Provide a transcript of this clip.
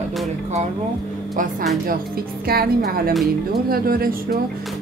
دور کار رو با سنجاق fix کردیم و حالا می‌ریم دور تا دورش رو.